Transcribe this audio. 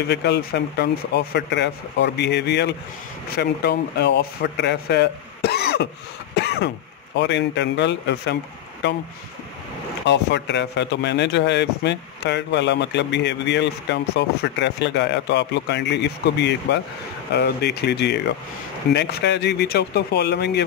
Physical symptoms of stress और behavioural symptom of stress है और internal symptom of stress है। तो मैंने जो है इसमें थर्ड वाला मतलब behavioural symptoms of stress लगाया, तो आप लोग काइंडली इसको भी एक बार देख लीजिएगा। नेक्स्ट है जी, which of the following.